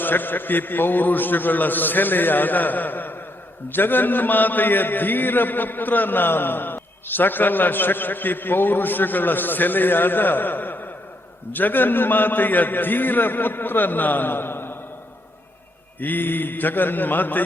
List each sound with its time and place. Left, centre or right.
0.0 s a man's voice: left
16.0 s a man's voice: left